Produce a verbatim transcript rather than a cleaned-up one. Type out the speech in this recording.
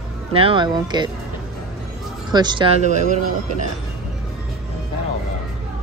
Now I won't get pushed out of the way. What am I looking at? What's that all about?